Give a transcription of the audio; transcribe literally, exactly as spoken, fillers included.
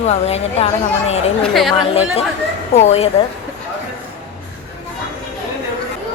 അത് കഴിഞ്ഞിട്ടാണ് നമ്മൾ നേരെ ലുലു മാളിലേക്ക് പോയത്.